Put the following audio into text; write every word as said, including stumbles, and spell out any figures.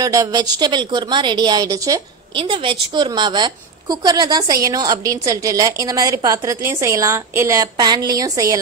Vegetable kurma ready ஆயிடுச்சு. இந்த veg குருமாவை குக்கரில் தான் செய்யணும் அப்படின்னு சொல்லிட்டு இல்லை, இந்த மாதிரி பாத்திரத்துலையும் செய்யலாம், இல்லை பேன்லேயும் செய்யலாம்.